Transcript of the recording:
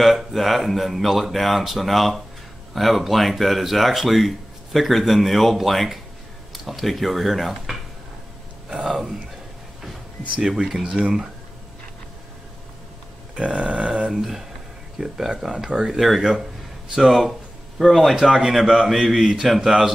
Cut that and then mill it down. So now I have a blank that is actually thicker than the old blank. I'll take you over here now. Let's see if we can zoom and get back on target. There we go. So we're only talking about maybe 10,000.